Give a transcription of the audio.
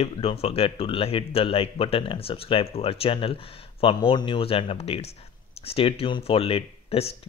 Don't forget to hit the like button and subscribe to our channel for more news and updates. Stay tuned for latest.